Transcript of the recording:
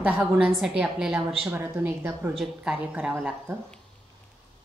10 गुणांसाठी आपल्याला वर्षभरातून एकदा प्रोजेक्ट कार्य करावं लागतं.